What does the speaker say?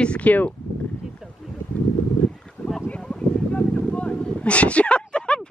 She's cute. She's so cute. She jumped the